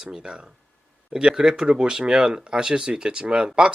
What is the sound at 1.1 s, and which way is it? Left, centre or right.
Speech, centre.